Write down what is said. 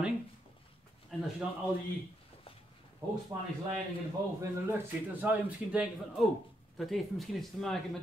En als je dan al die hoogspanningsleidingen boven in de lucht ziet, dan zou je misschien denken van, oh, dat heeft misschien iets te maken met